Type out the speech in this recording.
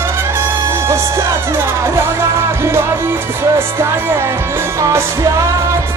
Ostatnia rana krwawić przestanie, a świat.